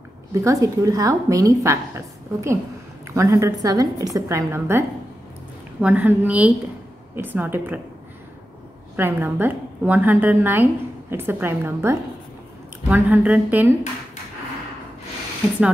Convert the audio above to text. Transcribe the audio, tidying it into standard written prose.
because it will have many factors. Okay, 107, it's a prime number. 108, it's not a prime number. 109, it's a prime number. 110, it's not.